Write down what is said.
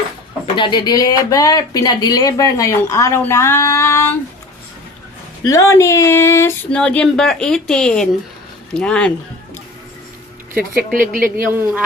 Pinadeliver ngayong araw ng Lunes, November 18. Yan. Siksik-liglig yung